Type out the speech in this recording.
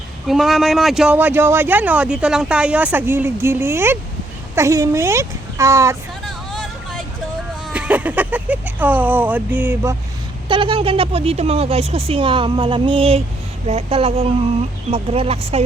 Yung mga may mga jowa-jowa dyan, oh, dito lang tayo sa gilid-gilid. Tahimik. At Sana all my jowa. Oo, di ba? Talagang ganda po dito, mga guys, kasi nga malamig, talagang mag-relax kayo.